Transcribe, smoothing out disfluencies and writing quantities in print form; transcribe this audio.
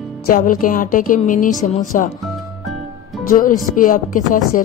चावल के आटे के मिनी समोसा, जो रेसिपी आपके साथ शेयर।